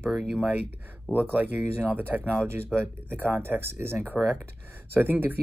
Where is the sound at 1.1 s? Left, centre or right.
Right.